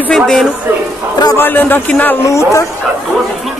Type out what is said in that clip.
Vendendo, trabalhando aqui na luta.